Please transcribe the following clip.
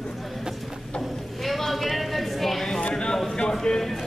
Halo, get in a good stance. Get her done. Let's go.